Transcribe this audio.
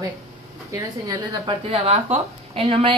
Quiero enseñarles la parte de abajo. El nombre